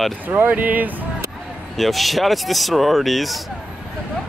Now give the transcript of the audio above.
Sororities. Yo, shout out to the sororities.